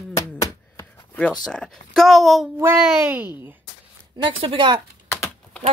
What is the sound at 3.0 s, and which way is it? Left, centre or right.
Speech, right.